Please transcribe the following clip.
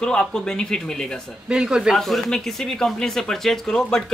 करो, आपको बेनिफिट मिलेगा सर। बिल्कुल। आप सूरत में किसी भी कंपनी से परचेज करो, बट।